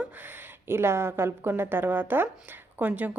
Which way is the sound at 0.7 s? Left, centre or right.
Right.